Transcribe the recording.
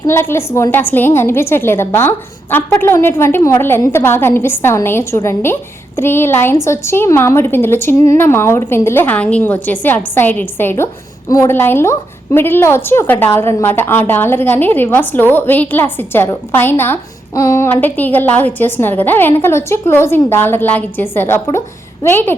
Necklace కొంటే అసలు ఏం కనిపించట్లేదబ్బా. అప్పట్లో ఉన్నటువంటి మోడల్ ఎంత బాగా కనిపిస్తూ ఉన్నాయో చూడండి. 3 లైన్స్ వచ్చి మామిడి పిందులు, చిన్న మామిడి పిందులు హ్యాంగింగ్ వచ్చేసి అటు సైడ్ ఇటు సైడు 3 లైన్లు, మిడిల్లో వచ్చి ఒక డాలర్ అనమాట. ఆ డాలర్ కానీ రివర్స్లో వెయిట్ లాస్ ఇచ్చారు. పైన అంటే తీగల్లాగా ఇచ్చేస్తున్నారు కదా, వెనకాల వచ్చి క్లోజింగ్ డాలర్ లాగా ఇచ్చేసారు. అప్పుడు వెయిట్.